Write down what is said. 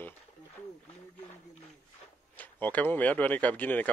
To Hur ne gin gi Ok emomiyo adwa ni ka gine.